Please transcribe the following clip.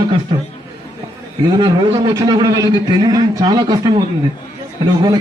కష్టం. ఏదైనా రోగం వచ్చినా కూడా వాళ్ళకి తెలియడం చాలా కష్టం అవుతుంది. అంటే ఒకవేళ.